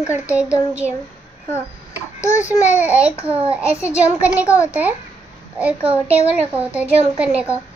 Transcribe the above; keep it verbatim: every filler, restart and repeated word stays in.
करते हैं एकदम जिम। हाँ, तो उसमें एक ऐसे जंप करने का होता है, एक टेबल रखा होता है जंप करने का।